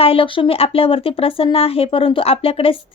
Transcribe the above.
लक्ष्मी आपल्यावरती प्रसन्न आहे, परंतु आपल्याकडे.